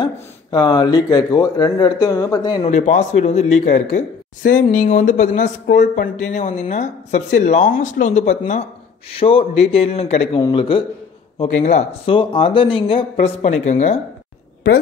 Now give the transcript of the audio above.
League ஆயிருக்கு. ரெண்டு இடத்துலையுமே பார்த்தீங்கன்னா என்னுடைய பாஸ்வேர்டு வந்து லீக் ஆயிருக்கு. சேம் நீங்கள் வந்து பார்த்தீங்கன்னா ஸ்க்ரோல் பண்ணிட்டேனே வந்தீங்கன்னா சப்சே லாஸ்ட்டில் வந்து பார்த்தீங்கன்னா ஷோ டீட்டெயில்னு கிடைக்கும் உங்களுக்கு. ஓகேங்களா? ஸோ அதை நீங்கள் ப்ரெஸ் பண்ணிக்கோங்க. ப்ரெஸ்.